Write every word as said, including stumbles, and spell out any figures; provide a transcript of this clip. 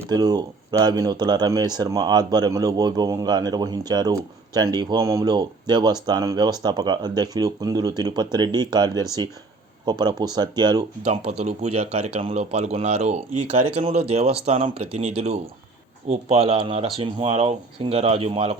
రావినూతల రమేష్ శర్మ ఆధ్వర్యంలో వైభవంగా నిర్వహించారు. చండీ హోమంలో దేవస్థానం వ్యవస్థాపక అధ్యక్షులు కుందూరు తిరుపతి రెడ్డి, కార్యదర్శి కొప్పరపు సత్యాలు దంపతులు పూజా కార్యక్రమంలో పాల్గొన్నారు. ఈ కార్యక్రమంలో దేవస్థానం ప్రతినిధులు ఉప్పాల నరసింహారావు, సింగరాజు మాల.